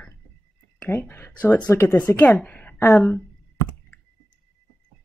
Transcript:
Okay, so let's look at this again.